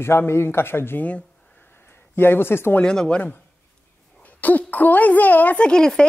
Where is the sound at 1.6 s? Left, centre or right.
Left.